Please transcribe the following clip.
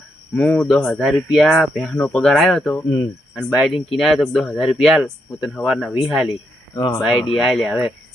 હું 10,000 રૂપિયા ભેંસનો પગાર આવ્યો હતો અને બાયડીને કીને આવ્યો તો 10,000 રૂપિયા હાલ, હું તને સવારના 20 હાલી. બાયડી આલે હવે.